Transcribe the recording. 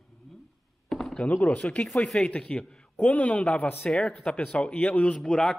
Cano grosso. O que que foi feito aqui? Como não dava certo, tá, pessoal? E os buracos